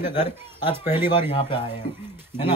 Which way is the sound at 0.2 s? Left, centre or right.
Centre.